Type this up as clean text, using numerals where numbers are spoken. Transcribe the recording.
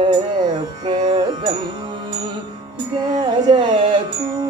प्रदं गजतु।